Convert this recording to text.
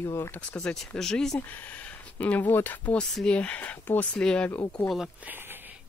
Так сказать, жизнь. Вот, после укола.